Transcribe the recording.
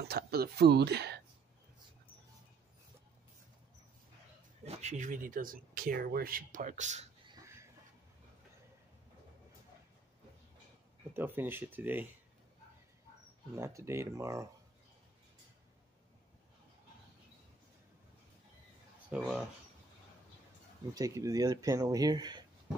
On top of the food. And she really doesn't care where she parks. But they'll finish it today. Not today, tomorrow. So, let me take you to the other pen over here.